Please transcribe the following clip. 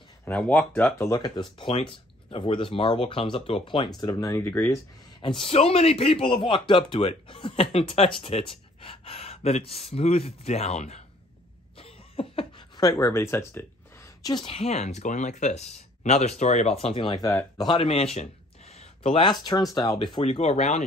And I walked up to look at this point of where this marble comes up to a point instead of 90 degrees. And so many people have walked up to it and touched it that it smoothed down. Right where everybody touched it. Just hands going like this. Another story about something like that. The Haunted Mansion. The last turnstile before you go around.